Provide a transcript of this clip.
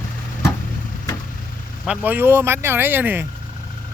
มัดบ่อยู่มัดแนวไหนอย่างนี้